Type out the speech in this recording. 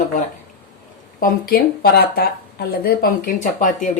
போகிறேன். பம்கின் பராத்தா அல்லது பம்கின் சப்பாத்தி. அப்படி.